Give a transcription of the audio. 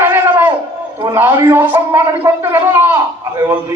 দেবো। তো নারীর অসম্মান আমি করতে দেবো না। আগে বল তুই।